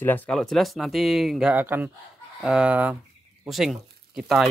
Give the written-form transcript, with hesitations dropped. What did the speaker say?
Jelas. Kalau jelas nanti nggak akan pusing kita.